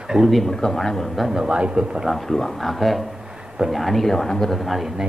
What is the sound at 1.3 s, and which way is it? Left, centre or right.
Speech, centre.